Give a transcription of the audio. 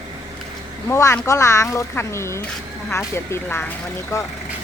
เมื่อวานก็ล้างรถคันนี้นะคะ เสียตีนล้างวันนี้ก็